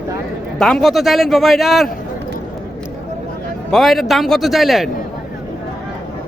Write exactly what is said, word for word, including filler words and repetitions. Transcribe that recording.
দাম কত চাইলেন বাবা এটার? বাবা, এটার দাম কত চাইলেন?